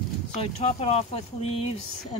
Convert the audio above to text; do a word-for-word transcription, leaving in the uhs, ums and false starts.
So I top it off with leaves and